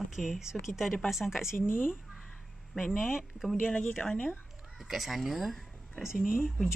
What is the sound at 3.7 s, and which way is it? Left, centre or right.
Speech, left.